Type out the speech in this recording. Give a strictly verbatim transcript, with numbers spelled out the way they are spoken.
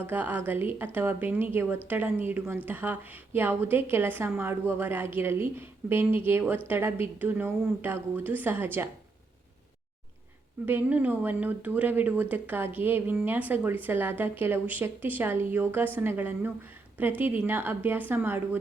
ಆಗಲಿ ಅಥವಾ ಬೆನ್ನಿಗೆ ಒತ್ತಡ ನೀಡುವಂತಹ ಯಾವುದೇ ಕೆಲಸ ಮಾಡುವವರಾಗಿರಲಿ, ಬೆನ್ನಿಗೆ ಒತ್ತಡ ಬಿದ್ದು ನೋವು ಉಂಟಾಗುವುದು ಸಹಜ. ಬೆನ್ನು ನೋವನ್ನು ದೂರವಿಡುವುದಕ್ಕಾಗಿಯೇ ವಿನ್ಯಾಸಗೊಳಿಸಲಾದ ಕೆಲವು ಶಕ್ತಿಶಾಲಿ ಯೋಗಾಸನಗಳನ್ನು ಪ್ರತಿದಿನ ಅಭ್ಯಾಸ ಮಾಡುವುದು.